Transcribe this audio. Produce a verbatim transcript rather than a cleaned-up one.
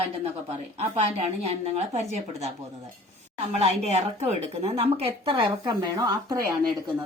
പാൻറ്റെന്നൊക്കെ പറയും. ആ പാൻറ്റാണ് ഞാൻ നിങ്ങളെ പരിചയപ്പെടുത്താൻ പോകുന്നത്. നമ്മൾ അതിന്റെ ഇറക്കം എടുക്കുന്നത്, നമുക്ക് എത്ര ഇറക്കം വേണോ അത്രയാണ് എടുക്കുന്നത്.